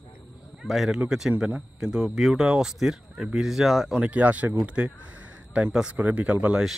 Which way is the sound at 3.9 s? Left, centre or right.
Centre.